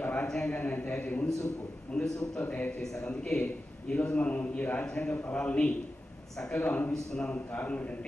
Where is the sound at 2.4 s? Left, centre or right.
Left.